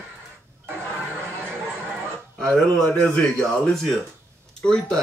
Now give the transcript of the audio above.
All right, that look like that's it, y'all. Let's hear. Three things.